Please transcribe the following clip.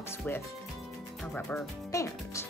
With a rubber band.